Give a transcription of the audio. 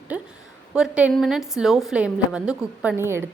ஒரு 10 minutes low ஃப்ளேமில் வந்து குக் பண்ணி எடுத்து.